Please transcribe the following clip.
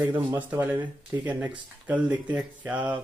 एकदम मस्त वाले में, ठीक है। नेक्स्ट कल देखते हैं क्या।